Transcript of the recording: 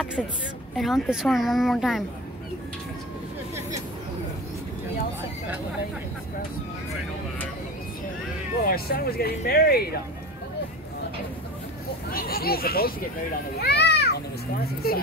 It honked its horn one more time. Well, our son was getting married. He was supposed to get married on the Wisconsin side.